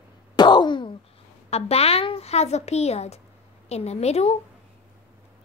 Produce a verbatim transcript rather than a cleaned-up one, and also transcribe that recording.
Boom! A bang has appeared in the middle.